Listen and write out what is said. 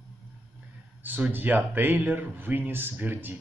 Судья Тейлор вынес вердикт.